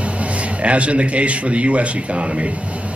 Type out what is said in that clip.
As in the case for the U.S. economy,